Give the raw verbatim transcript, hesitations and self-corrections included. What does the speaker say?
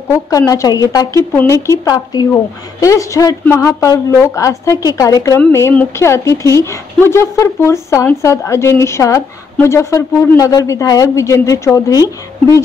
को करना चाहिए ताकि पुण्य की प्राप्ति हो। इस छठ महापर्व लोक आस्था के कार्यक्रम में मुख्य अतिथि मुजफ्फरपुर सांसद अजय निषाद, मुजफ्फरपुर नगर विधायक विजेंद्र चौधरी,